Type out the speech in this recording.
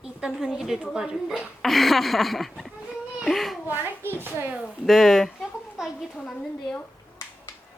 일단 편지를 누가 줄 거야? 선생님, 저 말할 게 있어요. 네. 저거보다 이게 더 낫는데요?